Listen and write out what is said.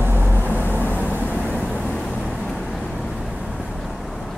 (no speech)